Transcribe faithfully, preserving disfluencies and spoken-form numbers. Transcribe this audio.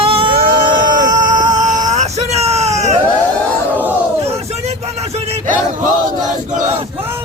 সৈনিক, বাংলা সৈনিক।